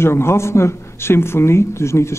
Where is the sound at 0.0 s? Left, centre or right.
Left.